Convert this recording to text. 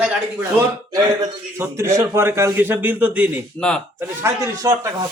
3600-র পরে কালকে সব বিল তো দিইনি। না। তাহলে 3700 টাকা।